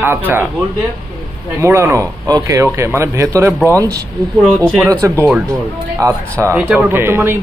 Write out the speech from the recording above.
আচ্ছা, গোল্ডের মোড়ানো। ওকে ওকে, মানে ভেতরে ব্রোঞ্জ, উপরে হচ্ছে গোল্ড। আচ্ছা, এটা আবার বর্তমানে।